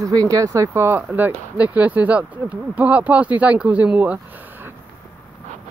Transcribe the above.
As we can get so far. Look, Nicholas is up past his ankles in water.